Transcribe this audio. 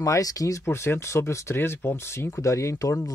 Mais 15% sobre os 13,5 daria em torno dos